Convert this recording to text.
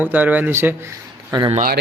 ઉતારવાની છે અને મારે.